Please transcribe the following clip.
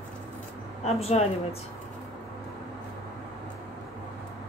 Обжаривать.